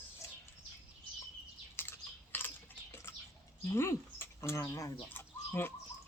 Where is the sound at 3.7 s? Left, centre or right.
Left.